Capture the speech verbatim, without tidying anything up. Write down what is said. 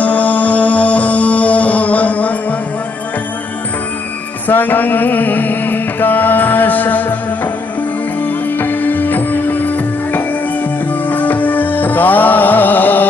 संकाश। का।